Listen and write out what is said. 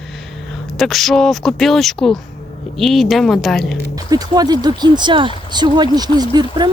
Так що в копілочку і йдемо далі. Підходить до кінця сьогоднішній збір.